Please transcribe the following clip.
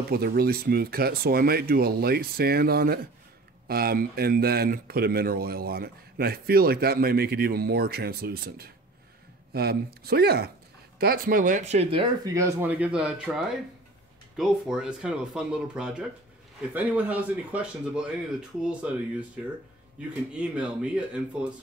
With a really smooth cut, so I might do a light sand on it and then put a mineral oil on it. And I feel like that might make it even more translucent. So yeah, that's my lampshade there. If you guys want to give that a try, go for it. It's kind of a fun little project. If anyone has any questions about any of the tools that I used here, you can email me at info.